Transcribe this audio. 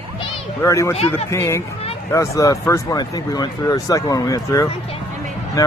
We already went through the pink. That was the first one I think we went through, or second one we went through. Now